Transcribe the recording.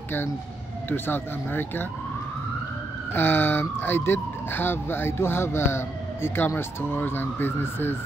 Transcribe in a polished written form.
And to South America. I do have e-commerce stores and businesses.